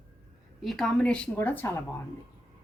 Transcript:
ఈ కాంబినేషన్ కూడా చాలా బాగుంది.